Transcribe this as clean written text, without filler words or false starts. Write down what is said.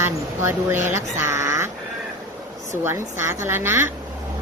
คอยดูแลรักษา สวนสาธารณะ